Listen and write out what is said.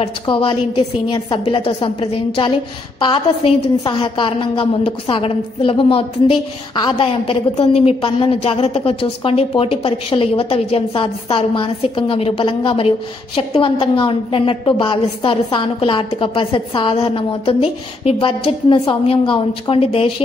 పరుచుకోవాలి. ఇంటి సీనియర్ సభ్యులతో సంప్రదించాలి. పాత స్నేహితుని సహాయ కారణంగా ముందుకు సాగడం సులభమవుతుంది. ఆదాయం పెరుగుతుంది. మీ పనులను జాగ్రత్తగా చూసుకోండి. పోటీ పరీక్షల్లో యువత విజయం సాధిస్తారు. మానసికంగా మీరు బలంగా మరియు శక్తివంతంగా ఉంటున్నట్టు భావిస్తారు. సానుకూల ఆర్థిక పరిస్థితి సాధారణమవుతుంది. మీ బడ్జెట్ను సౌమ్యంగా ఉంచుకోండి. దేశీయ